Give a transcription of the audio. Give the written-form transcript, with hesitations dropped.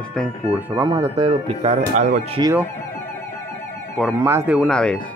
Está en curso. Vamos a tratar de duplicar algo chido por más de una vez.